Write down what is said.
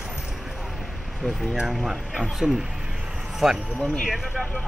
เพื่อสิย่างฮอด เอาซุ่มฟ้อนก็บ่มี